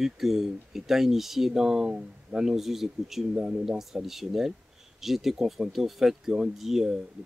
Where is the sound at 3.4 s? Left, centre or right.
Centre.